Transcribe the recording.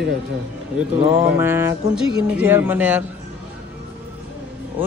यो त लमा कुन चाहिँ किन्ने थियो यार मैले यार।